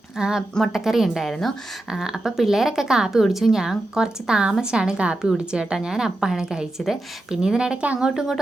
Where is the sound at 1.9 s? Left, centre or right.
Centre.